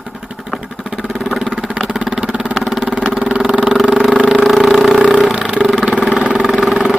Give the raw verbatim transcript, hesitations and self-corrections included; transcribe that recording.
(no speech)